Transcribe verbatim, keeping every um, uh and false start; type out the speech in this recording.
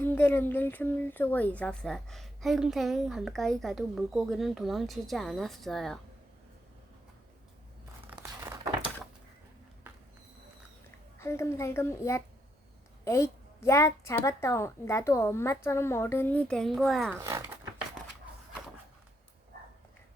흔들흔들 춤을 추고 있었어요. 살금살금 가까이 가도 물고기는 도망치지 않았어요. 살금살금 야, 에잇, 야, 잡았다. 나도 엄마처럼 어른이 된 거야.